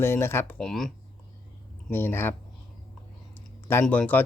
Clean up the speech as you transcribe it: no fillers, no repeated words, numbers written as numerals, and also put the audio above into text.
เลยนะครับผม นี่นะครับ ด้านบนก็